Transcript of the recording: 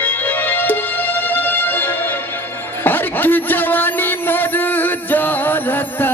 और की जवानी मोर जरता।